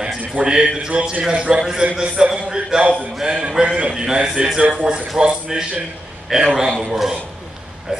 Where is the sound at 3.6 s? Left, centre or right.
Right.